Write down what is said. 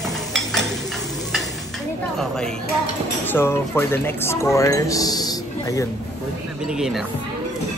Okay. So, for the next course, ayun. Pwede na binigay na.